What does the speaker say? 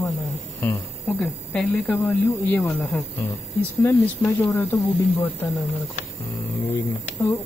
वाला है। ओके, पहले का वैल्यू ये वाला है, इसमें मिसमैच हो रहा है तो वो भी बताना है मेरे को। तो।